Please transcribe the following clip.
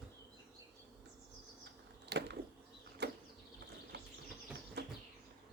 (no speech)